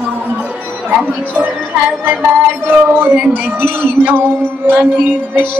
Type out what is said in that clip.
رهی چون حلقه بر دور نگینم، عزیز.